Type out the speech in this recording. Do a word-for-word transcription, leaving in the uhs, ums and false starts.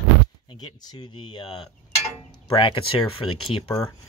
And getting to the uh, brackets here for the keeper.